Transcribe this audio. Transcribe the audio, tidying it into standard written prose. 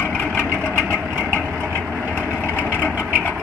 (no speech)